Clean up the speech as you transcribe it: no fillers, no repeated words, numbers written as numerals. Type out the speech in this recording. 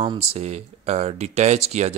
से डिटैच किया।